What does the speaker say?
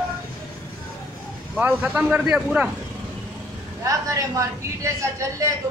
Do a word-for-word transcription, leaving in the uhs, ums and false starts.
माल ख़त्म कर दिया पूरा। क्या करें, मार्केट ऐसा चल रहा है तो।